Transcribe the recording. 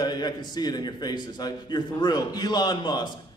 I can see it in your faces. You're thrilled. Elon Musk.